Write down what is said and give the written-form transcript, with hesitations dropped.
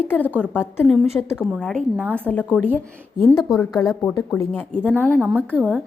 குளிக்கிறதுக்கு ஒரு 10 நிமிஷத்துக்கு முன்னாடி நான் சொல்லக்கூடிய இந்த பொருட்களை போட்டு குளிங்க. இதனால் நமக்கு